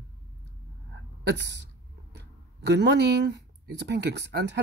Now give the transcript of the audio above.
It's good morning. It's Pancakes and